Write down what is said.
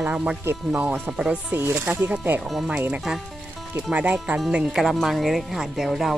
เรามาเก็บหน่อสับปะรดสีนะคะ ที่เขาแตกออกมาใหม่นะคะ เก็บมาได้กันหนึ่งกระมังเลยค่ะ เดี๋ยวเรา